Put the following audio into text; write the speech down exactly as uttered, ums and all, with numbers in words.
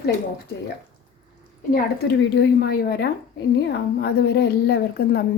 Flame off ചെയ്യുക. ഇനി അടുത്തൊരു വീഡിയോയുമായി വരാം. ഇനി അതുവരെ എല്ലാവർക്കും നന്ദി.